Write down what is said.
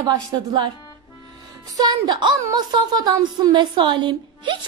Başladılar. Sen de amma saf adamsın be Salim. Hiç